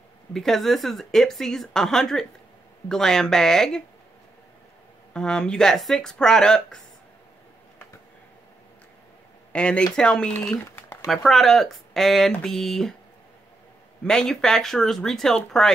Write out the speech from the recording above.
Because this is Ipsy's 100th glam bag. You got 6 products. And they tell me my products and the manufacturer's retail price.